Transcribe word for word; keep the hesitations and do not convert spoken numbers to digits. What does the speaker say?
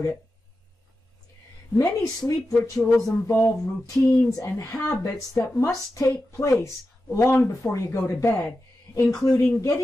It. Many sleep rituals involve routines and habits that must take place long before you go to bed, including getting